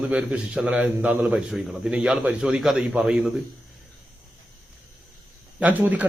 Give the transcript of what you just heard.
പേർക്ക് ശിക്ഷ നൽകാൻ എന്താണെന്നുള്ളത് പരിശോധിക്കണം. പിന്നെ ഇയാൾ പരിശോധിക്കാതെ ഈ പറയുന്നത് ഞാൻ ചോദിക്കട്ടെ.